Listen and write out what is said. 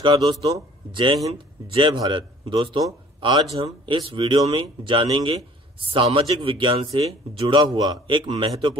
नमस्कार दोस्तों, जय हिंद, जय भारत। दोस्तों, आज हम इस वीडियो में जानेंगे सामाजिक विज्ञान से जुड़ा हुआ एक महत्वपूर्ण।